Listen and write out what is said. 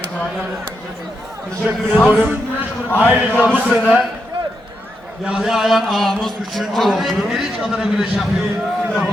Teşekkür ederim. Ayrıca bu sene Yahya Ayan ağamız üçüncü oldu. Ahmet Eriç adına güreş yapıyor. Bir defa.